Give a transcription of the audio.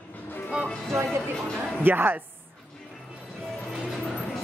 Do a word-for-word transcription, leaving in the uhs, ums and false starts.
Oh, do I get the honor? Yes.